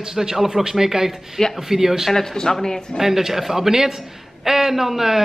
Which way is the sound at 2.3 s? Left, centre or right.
Centre.